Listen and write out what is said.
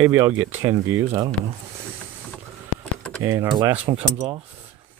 Maybe I'll get 10 views, I don't know. And our last one comes off.